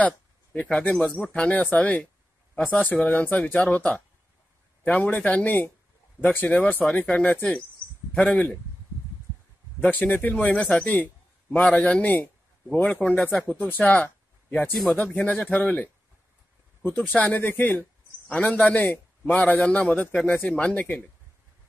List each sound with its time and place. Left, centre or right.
0.0 s a man's voice: centre
9.8 s a man's voice: centre
14.7 s speech: centre
15.0 s a man's voice: centre